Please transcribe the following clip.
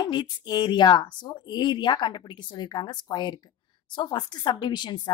Its area. So area கண்டுபிடிக்க சொல்லியிருக்காங்க ஸ்கொயருக்கு. So first subdivision.